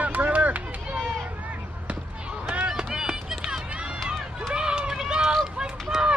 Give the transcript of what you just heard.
Trevor.